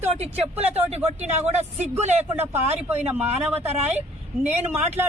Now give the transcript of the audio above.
తోటి చెప్పులతోటి కొట్టినా కూడా సిగ్గు లేకుండా పారిపోయిన మానవతారాయ్ నేను.